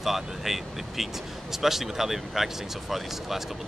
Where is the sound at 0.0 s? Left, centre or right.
Centre.